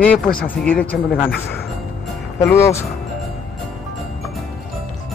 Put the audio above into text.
Y pues a seguir echándole ganas. Saludos.